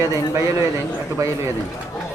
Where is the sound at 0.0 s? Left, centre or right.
Right.